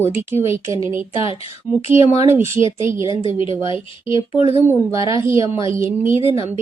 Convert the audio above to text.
ஒதுக்கி வைக்க நினைத்தால் முக்கியமான விஷயத்தை இழந்து விடுவாய். எப்பொழுதும் உன் வராகி அம்மா என் மீது.